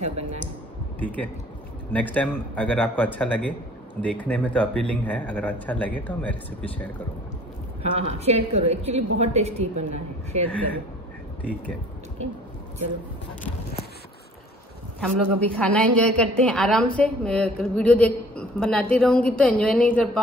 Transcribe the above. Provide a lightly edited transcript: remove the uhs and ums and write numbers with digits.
बना है। ठीक है, नेक्स्ट टाइम अगर आपको अच्छा लगे, देखने में तो अपीलिंग है, अगर अच्छा लगे तो मैं रेसिपी शेयर करूँगा। हाँ हाँ, शेयर करो, एक्चुअली बहुत टेस्टी बना है, शेयर करो। ठीक है। ठीक है, चलो हम लोग अभी खाना एंजॉय करते हैं आराम से। मैं वीडियो बनाती रहूँगी तो एंजॉय नहीं कर पाऊँ।